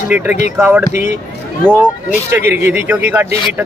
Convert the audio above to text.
Litre की कावड़ थी वो नीचे गिर गई थी, क्योंकि गाड़ी की।